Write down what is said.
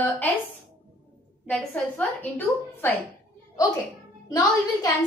S, that is sulfur, into 5. Okay, now we will cancel.